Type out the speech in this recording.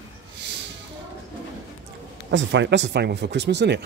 That's a fine one for Christmas, isn't it?